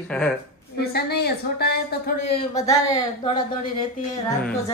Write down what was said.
ऐसा नहीं है, छोटा है तो थोड़ी વધારે दौड़ा दौड़ी रहती है रात को।